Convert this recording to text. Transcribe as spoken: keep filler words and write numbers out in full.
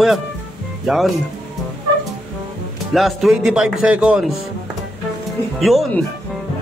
Kuya. Yan. Last twenty-five seconds. Yun.